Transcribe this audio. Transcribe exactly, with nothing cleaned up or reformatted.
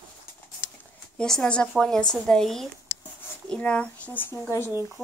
Jest na zapłonie C D I i na chińskim gaźniku.